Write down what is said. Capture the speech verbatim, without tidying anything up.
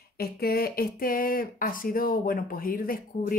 Es que este ha sido, bueno, pues ir descubriendo.